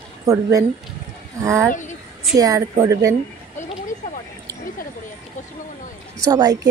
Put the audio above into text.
করবেন আর শেয়ার করবেন। সবাইকে।